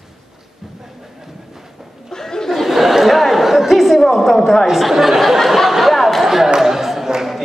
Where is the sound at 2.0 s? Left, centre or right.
Centre.